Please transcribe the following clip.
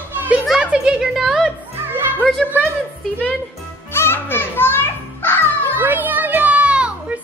Did Santa get your notes? Where's your present, Steven? Where's Where's